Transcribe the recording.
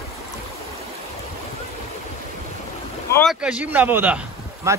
O, jaka zimna woda.